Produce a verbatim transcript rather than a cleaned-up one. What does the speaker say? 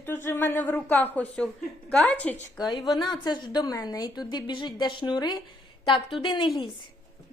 Тут же в мене в руках ось о качечка, і вона оце ж до мене, і туди біжить, де шнури. Так, туди не лізь.